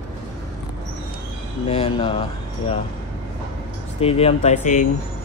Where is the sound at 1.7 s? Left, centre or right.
Centre.